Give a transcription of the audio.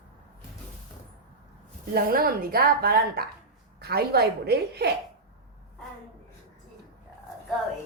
랑랑 언니가 말한다. 가위바위보를 해. 안 진다. 가위.